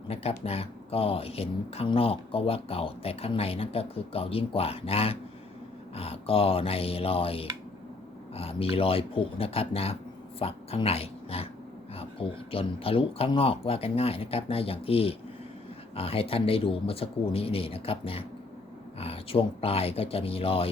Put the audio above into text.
นะครับนะก็เห็นข้างนอกก็ว่าเก่าแต่ข้างในนั้นก็คือเก่ายิ่งกว่านะ ก็ในรอย มีรอยผุนะครับนะฝักข้างในนะ ผุจนทะลุข้างนอกว่ากันง่ายนะครับนะอย่างที่ ให้ท่านได้ดูเมื่อสักครู่นี้นี่นะครับนะ ช่วงปลายก็จะมีรอย